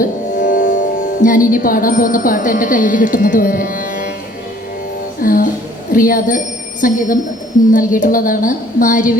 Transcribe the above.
ഞാനിനി പാടാൻ പോകുന്ന പാട്ട് എന്റെ കയ്യിൽ കിട്ടുന്നത് വരെ. റിയാദ് സംഗീതം നൽകിയിട്ടുള്ളതാണ്. മാരുവി.